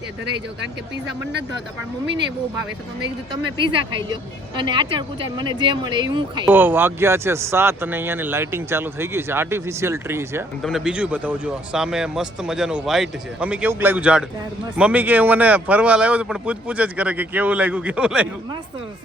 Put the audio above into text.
તે ધરાઈ જાવ, કારણ કે પીઝા મને નથી ભાવતા, પણ મમ્મીને બહુ ભાવે છે. તો મેં કીધું તમે પીઝા ખાઈ લ્યો અને આચાર કુચાર મને જે મળે એ હું ખાઈ. તો વાગ્યા છે 7 અને અહીંયાની લાઇટિંગ ચાલુ થઈ ગઈ છે. આર્ટિફિશિયલ ટ્રી છે અને તમને બીજું બતાવું, જો સામે મસ્ત મજાનું વ્હાઈટ છે. મમ્મી, કેવું લાગ્યું ઝાડ? મમ્મી કે હું મને ફરવા લાવ્યો છું, પણ પૂછ પૂછ જ કરે કે કેવું લાગ્યું, કેવું લાગ્યું? મસ્ત.